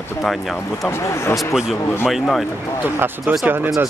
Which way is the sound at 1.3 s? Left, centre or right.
Centre.